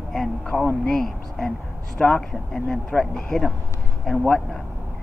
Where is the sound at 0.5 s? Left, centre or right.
Left.